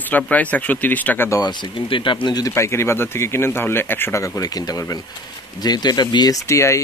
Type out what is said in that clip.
খুচরা প্রাইস 130 টাকা দেওয়া আছে, কিন্তু এটা আপনি যদি পাইকারি বাজার থেকে কিনেন তাহলে 100 টাকা করে কিনতে পারবেন। যেহেতু এটা বিএসটিআই।